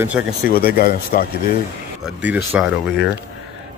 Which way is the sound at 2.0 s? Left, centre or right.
Centre.